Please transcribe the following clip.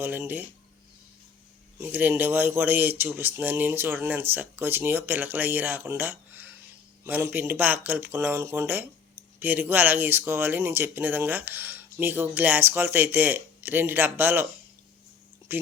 మీకు రెండో వాయి కూడా వేసి చూపిస్తున్నాను నేను. చూడండి ఎంత చక్కగా వచ్చినాయో, పిలకలు అయ్యి రాకుండా మనం పిండి బాగా కలుపుకున్నాం అనుకోండి. పెరుగు అలాగే వేసుకోవాలి. నేను చెప్పిన విధంగా మీకు గ్లాస్ కొలత అయితే 2 డబ్బాలు.